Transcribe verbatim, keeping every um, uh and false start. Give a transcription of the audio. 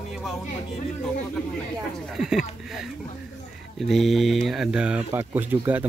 Ini ada Pak Kus juga.